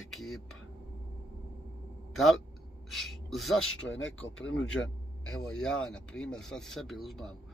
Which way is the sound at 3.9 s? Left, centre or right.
Left.